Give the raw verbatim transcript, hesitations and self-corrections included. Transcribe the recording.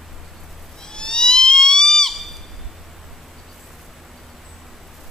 (no speech)